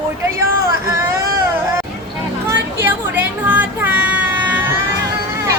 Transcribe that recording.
ยก็ย่ออ่ะเออ ทอดเกี๊ยวหมูเด้งทอดค่ะ